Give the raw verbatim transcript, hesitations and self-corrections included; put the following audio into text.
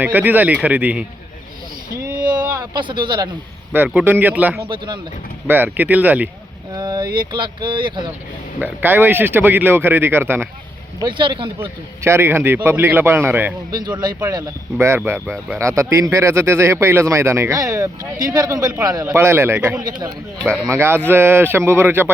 कधी झाली खरेदी ही? ही अं, पाच सहा दिवस झाला आणून. बर, कुठून घेतला? मुंबईतून आणलाय. बर, कितीला झाली? अं, एक लाख एक हजार. बर, काय वैशिष्ट्य बघितलं हो खरेदी करताना? बैल चार खांदी पळतो. चारी खांदी पब्लिकला पाळणार आहे. हो, बिनजोडला ही पळायला. बर बर बर बर आता तीन फेऱ्याचं त्याचं हे पहिलंच मैदान आहे का? नाही, तीन फेऱ्यातून बैल पळायला. पळालेलं आहे का? बघून घेतला आपण. बर, मग आज अं, शंभूबरोबरच्या.